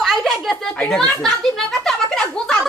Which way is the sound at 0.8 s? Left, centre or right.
Centre.